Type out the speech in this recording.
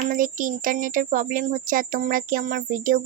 আমাদের একটু ইন্টারনেটের প্রবলেম হচ্ছে। আর তোমরা কি আমার ভিডিও